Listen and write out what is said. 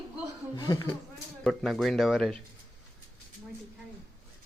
લોટના ગોઈંડા વારે છે. મોટી ખાવી.